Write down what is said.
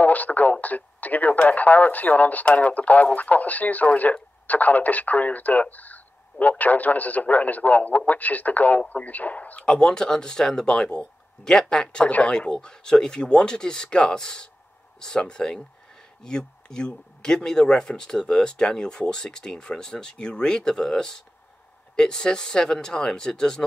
What's the goal? To give you a better clarity on understanding of the Bible's prophecies, or is it to kind of disprove that what Jehovah's Witnesses have written is wrong? Which is the goal from you? I want to understand the Bible. Get back to the Bible. So if you want to discuss something, you give me the reference to the verse, Daniel 4:16, for instance. You read the verse. It says 7 times. It does not.